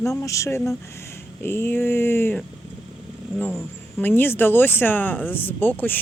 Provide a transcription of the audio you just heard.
Одна машина. І, ну, мені здалося збоку,